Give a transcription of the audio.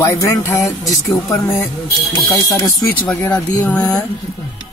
Vibrant है, जिसके ऊपर में कई सारे स्विच वगैरह दिए हुए हैं।